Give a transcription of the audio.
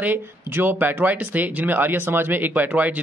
जो पैट्राइट्स थे, जिनमें आर्य समाज में एक पैट्राइट।